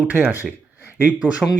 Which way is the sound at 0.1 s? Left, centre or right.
Right.